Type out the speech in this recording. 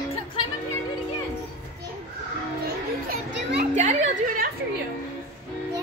Climb up here and do it again. Then you can do it. Daddy will do it after you.